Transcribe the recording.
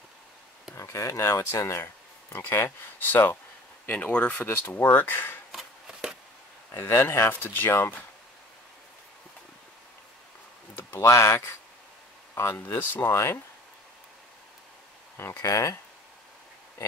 Okay, now it's in there. Okay, so in order for this to work, I then have to jump the black on this line, okay,